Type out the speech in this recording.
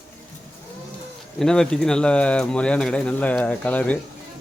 இனவர்த்திக்கு நல்ல முறையான கடை, நல்ல கலரு.